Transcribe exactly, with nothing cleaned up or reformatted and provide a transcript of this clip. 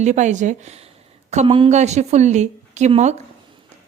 पाहिजे. खमंग अशी फुलली की मग.